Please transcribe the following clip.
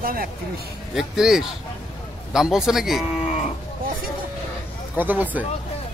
31। দাম বলছে নাকি? কত বলছে?